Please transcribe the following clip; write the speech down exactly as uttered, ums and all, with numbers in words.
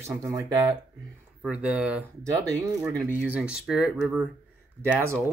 Something like that. For the dubbing, we're gonna be using Spirit River Dazzle.